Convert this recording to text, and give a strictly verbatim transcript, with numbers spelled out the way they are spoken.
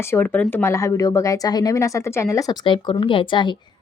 शेवटपर्यंत तुम्हाला हा व्हिडिओ बघायचा आहे. नवीन असाल तर चॅनलला सबस्क्राईब करून घ्यायचा आहे.